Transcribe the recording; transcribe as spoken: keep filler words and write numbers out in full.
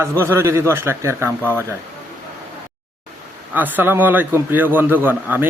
পাঁচ বছরে যদি দশ লাখ টাকার কাম পাওয়া যায়। আসসালামু আলাইকুম প্রিয় বন্ধুগণ, আমি।